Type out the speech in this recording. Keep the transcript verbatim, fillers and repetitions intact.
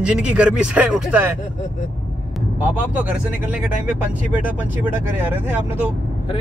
Engine की गर्मी से उठता है। पापा आप तो घर से निकलने के टाइम पे पंछी बेटा पंछी बेटा करे आ रहे थे, आपने तो।